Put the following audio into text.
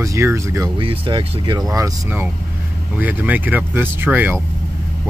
Was years ago. We used to actually get a lot of snow, and we had to make it up this trail.